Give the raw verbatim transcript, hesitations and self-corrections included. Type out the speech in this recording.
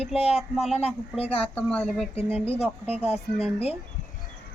నీటిలో వేయటం వల్ల నాకు ఇప్పుడే కాస్త మొదలుపెట్టిందండి. ఇది ఒక్కటే కాసిందండి.